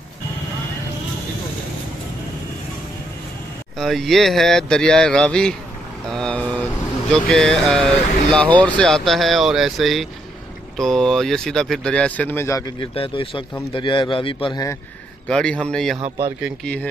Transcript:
ये है दरियाए रावी जो कि लाहौर से आता है और ऐसे ही तो ये सीधा फिर दरियाए सिंध में जाके गिरता है। तो इस वक्त हम दरियाए रावी पर हैं। गाड़ी हमने यहाँ पार्किंग की है।